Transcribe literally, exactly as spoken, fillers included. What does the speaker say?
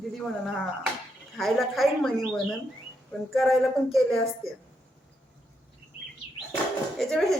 दीदी म्हणून हा खायला खाईन म्हणे म्हणून, पण करायला पण केले असते. याच्यापेक्षा.